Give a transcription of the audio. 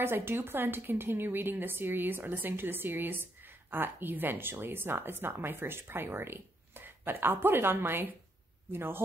I do plan to continue reading the series or listening to the series eventually. It's not my first priority, but I'll put it on my, you know,